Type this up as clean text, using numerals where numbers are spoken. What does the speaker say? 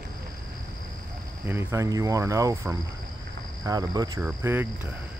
Anything you want to know, from how to butcher a pig to